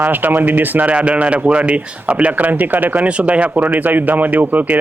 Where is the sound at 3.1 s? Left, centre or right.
Right.